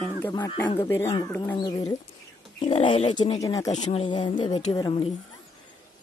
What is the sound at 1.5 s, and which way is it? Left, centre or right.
Speech, centre.